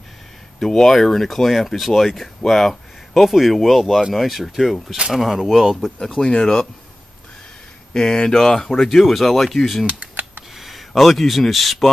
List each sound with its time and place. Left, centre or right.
0.6 s speech: centre
3.2 s speech: centre
6.0 s speech: centre
7.9 s speech: centre
10.5 s a sound: centre
10.9 s speech: centre